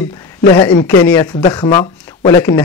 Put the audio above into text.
لها إمكانيات ضخمة ولكنها.